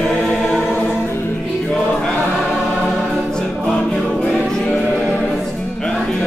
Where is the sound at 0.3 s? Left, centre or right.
Left.